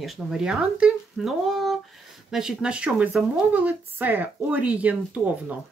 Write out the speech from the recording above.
Звісно, варіанти, но, значить, на що ми замовили, це орієнтовно.